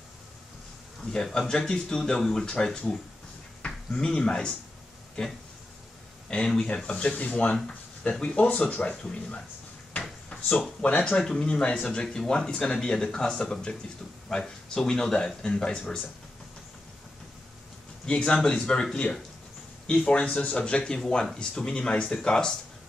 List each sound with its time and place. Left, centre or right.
1.1 s speech: centre
6.3 s speech: centre
10.8 s speech: left
18.0 s speech: centre